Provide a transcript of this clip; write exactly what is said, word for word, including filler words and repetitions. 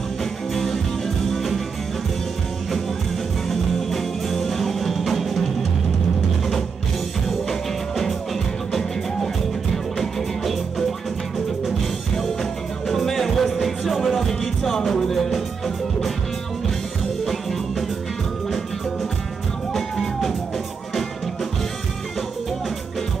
My man Wesley Tillman on the guitar over there.